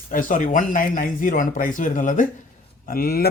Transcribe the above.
Sorry, 1990 ആണ് price വരുന്നുള്ളത്. നല്ല